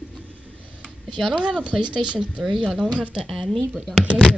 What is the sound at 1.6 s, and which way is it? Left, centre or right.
Speech, right.